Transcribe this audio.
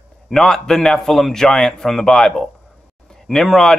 Not the Nephilim giant from the Bible. Nimrod